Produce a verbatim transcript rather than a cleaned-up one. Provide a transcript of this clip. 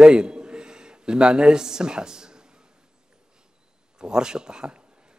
Dayen. Lmeɛna-s semḥ-as. Tewɛer ciṭṭaḥ.